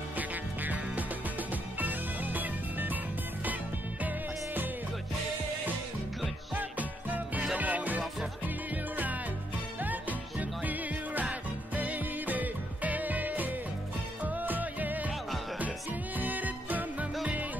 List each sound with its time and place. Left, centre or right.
0.2 s music: right
6.5 s music: right